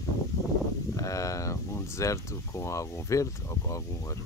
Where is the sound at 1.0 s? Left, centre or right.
Left.